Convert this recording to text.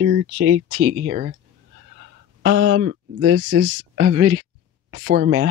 JT here. This is a video format.